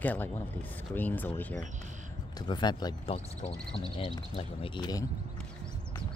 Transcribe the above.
Get like one of these screens over here to prevent like bugs coming in, like when we're eating.